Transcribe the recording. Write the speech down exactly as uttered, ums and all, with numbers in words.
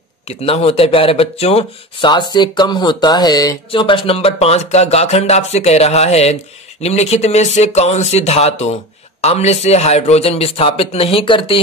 कितना होता है प्यारे बच्चों? सात से कम होता है। बच्चों प्रश्न नंबर पांच का गाखंड आपसे कह रहा है, निम्नलिखित में से कौन सी धातु अम्ल से हाइड्रोजन विस्थापित नहीं करती?